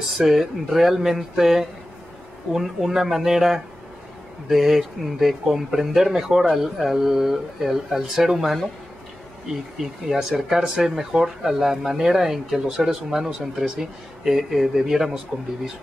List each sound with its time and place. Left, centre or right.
0.2 s speech: centre
10.0 s speech: centre